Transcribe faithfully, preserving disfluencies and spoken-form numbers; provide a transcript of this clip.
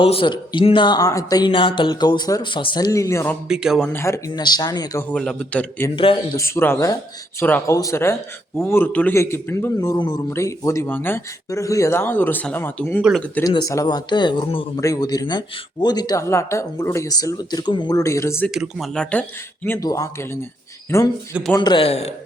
கௌசர், இன்னா அத்தைனா கல் கௌசர் ஃபசல்லி ரப்பிக வன்ஹர் இன்ன ஷானியக ஹுவல் அப்தர் என்ற இந்த சூறாவை, சூரா கௌசரை ஒவ்வொரு தொழுகைக்கு பின்பும் நூறு நூறு முறை ஓதிவாங்க. பிறகு ஏதாவது ஒரு செலவாத்து, உங்களுக்கு தெரிந்த செலவாத்தை ஒரு நூறு முறை ஓதிருங்க. ஓதிட்டு அல்லாட்ட உங்களுடைய செல்வத்திற்கும் உங்களுடைய ரிசுக்கிற்கும் அல்லாட்ட நீங்கள் துஆ கேளுங்க. இன்னும் இது போன்ற.